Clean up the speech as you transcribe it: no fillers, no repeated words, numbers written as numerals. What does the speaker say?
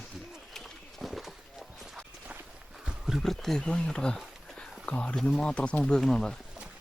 ഒരു പ്രത്യേക ഭംഗിട്ടാ, കാടിന് മാത്രം സൗണ്ട് കേൾക്കണ.